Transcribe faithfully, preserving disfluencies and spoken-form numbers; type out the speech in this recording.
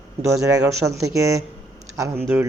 দু হাজার এগারো সাল থেকে আলহামদুলিল্লাহ।